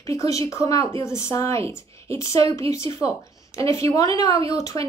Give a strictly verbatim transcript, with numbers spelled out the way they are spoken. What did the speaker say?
Because you come out the other side. It's so beautiful. And if you want to know how your twin